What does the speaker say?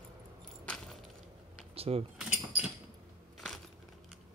So.